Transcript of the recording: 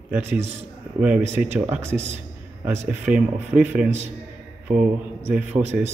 That is where we set our axis as a frame of reference for the forces.